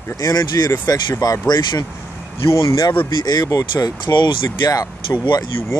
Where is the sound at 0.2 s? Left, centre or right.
Left.